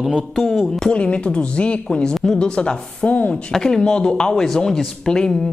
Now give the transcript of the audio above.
Noturno, polimento dos ícones, mudança da fonte, aquele modo Always On Display